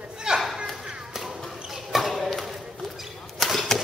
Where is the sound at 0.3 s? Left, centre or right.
Right.